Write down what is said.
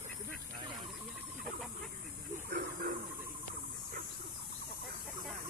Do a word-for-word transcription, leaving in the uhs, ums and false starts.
这两个一样，是一个公的，一个母的，没错，两个是母的，一个公的。对吧？